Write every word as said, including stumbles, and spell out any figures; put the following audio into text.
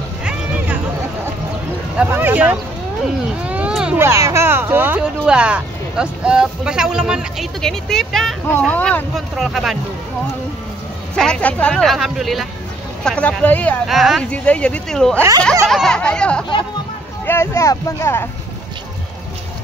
Eh, ya. Oh, iya. Hmm. Cucu dua. Cucu dua. Terus uh, punya Bahasa ulaman itu gini tip dah. Mohon. Kontrol ke Bandung. Mohon. Sehat-sehat selalu. Alhamdulillah. Sakedap deui, Ah. hiji deui jadi tilu. Ayo. Ya siap, mangga.